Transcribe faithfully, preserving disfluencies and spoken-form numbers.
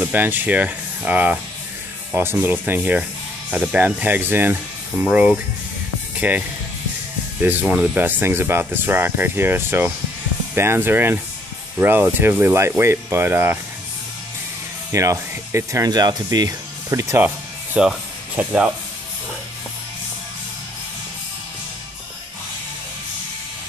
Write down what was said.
The bench here, uh, awesome little thing here. Uh, the band pegs in from Rogue. Okay, this is one of the best things about this rack right here. So bands are in, relatively lightweight, but uh, you know, it turns out to be pretty tough. So check it out.